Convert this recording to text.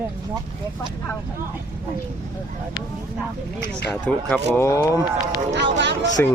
สาธุครับผม ซึ่ง